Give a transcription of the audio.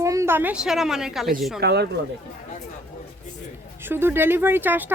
কম দামে সেরা মানের কালেকশন। কালারগুলো দেখেন। শুধু ডেলিভারি চার্জটা।